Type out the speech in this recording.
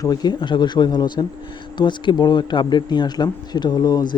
সবাইকে, আশা করি সবাই ভালো আছেন। তো আজকে বড় একটা আপডেট নিয়ে আসলাম, সেটা হলো যে।